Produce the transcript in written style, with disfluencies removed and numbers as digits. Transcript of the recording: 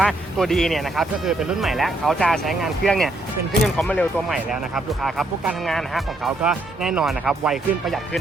ตัว D เนี่ยนะครับก็คือเป็นรุ่นใหม่แล้วเขาจะใช้งานเครื่องเนี่ยเป็นเครื่องยนต์ common rail ตัวใหม่แล้วนะครับลูกค้าครับพวกการทำงานนะฮะของเขาก็แน่นอนนะครับไวขึ้นประหยัดขึ้น